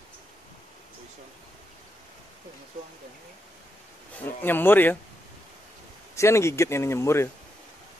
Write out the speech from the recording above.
Nyembur ya. Siapa nih gigit ini nyembur ya?